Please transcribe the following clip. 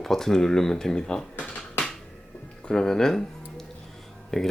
버튼을 누르면 됩니다. 그러면은 여기.